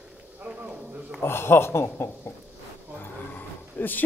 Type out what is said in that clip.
I don't know. There's a Oh. This